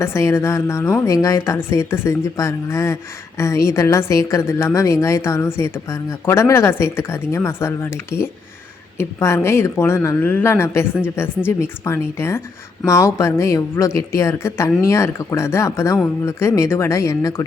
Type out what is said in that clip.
செய்கிறதா இருந்தாலும் வெங்காயத்தாள் சேர்த்து செஞ்சு பாருங்களேன். இதெல்லாம் சேர்க்கறது இல்லாமல் வெங்காயத்தாளும் சேர்த்து பாருங்கள். குடமிளகாய் சேர்த்துக்காதீங்க மசால் வடைக்கு. இப்போ பாருங்கள், இது போல் நல்லா நான் பிசைஞ்சு பிசைஞ்சு மிக்ஸ் பண்ணிட்டேன். மாவு பாருங்கள் எவ்வளோ கெட்டியாக இருக்குது. தண்ணியாக இருக்கக்கூடாது. அப்போ தான் உங்களுக்கு மெதுவடை எண்ணெய் குடி.